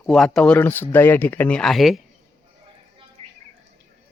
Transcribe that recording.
वातावरण सुद्धा या ठिकाणी आहे.